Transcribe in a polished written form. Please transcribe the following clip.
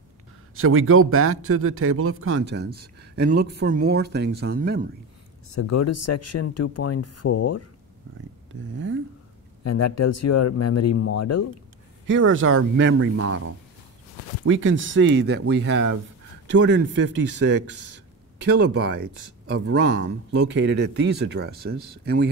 So we go back to the table of contents and look for more things on memory. So go to section 2.4. Right there. And that tells you our memory model. Here is our memory model. We can see that we have 256 kilobytes of ROM located at these addresses, and we